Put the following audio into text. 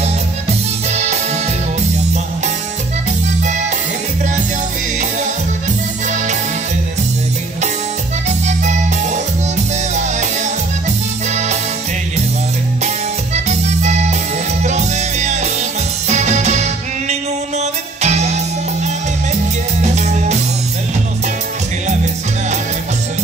Y te voy a amar mientras yo viva y te de seguir por donde vaya, te llevaré dentro de mi alma. Ninguno de tu casa a mí me quiere hacer celos, es que la vecina me.